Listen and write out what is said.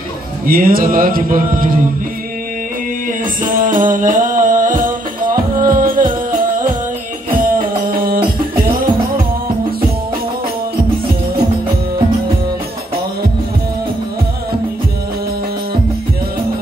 Ya Jamaah dimohon berdiri. Salam.